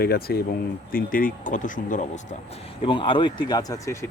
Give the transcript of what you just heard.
গেছে এবং তিনটেরই কত সুন্দর অবস্থা। এবং আরও একটি গাছ আছে।